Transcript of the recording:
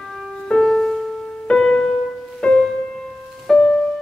(no speech)